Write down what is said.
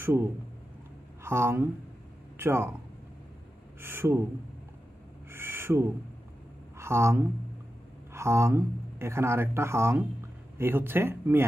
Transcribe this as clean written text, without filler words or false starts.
সু, হাং, চ, সু, সু, হাং, হাং, এখানে আরেকটা হাং, এই হচ্ছে মিয়ান।